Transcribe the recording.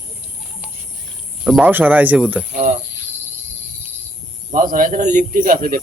বাউ সারা আইছে বোধ। হ্যাঁ, বাউ সারাইছে না, লিপটিক আছে।